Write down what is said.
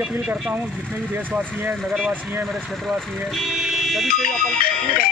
Appeal करता हूँ, जितने भी देशवासी हैं, नगरवासी हैं, मेरे क्षेत्रवासी हैं, सभी से अपील।